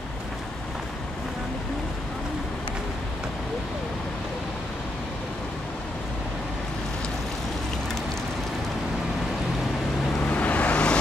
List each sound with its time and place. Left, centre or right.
10.2 s vehicle: left